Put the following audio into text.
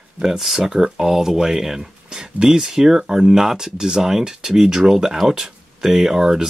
That sucker all the way in. These here are not designed to be drilled out. They are